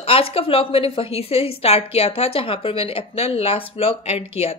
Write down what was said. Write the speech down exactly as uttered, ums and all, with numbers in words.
आज का व्लॉग मैंने वहीं से ही स्टार्ट किया था जहां पर मैंने अपना last vlog and किया।